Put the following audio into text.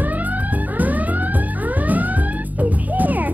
He's here.